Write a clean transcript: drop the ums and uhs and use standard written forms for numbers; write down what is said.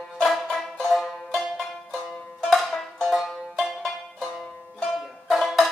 (no speech)